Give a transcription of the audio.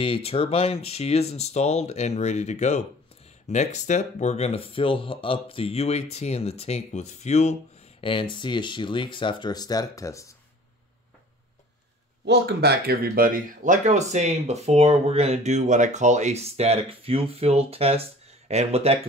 The turbine, she is installed and ready to go. Next step, we're going to fill up the UAT in the tank with fuel and see if she leaks after a static test. Welcome back, everybody. Like I was saying before, we're going to do what I call a static fuel fill test, and what that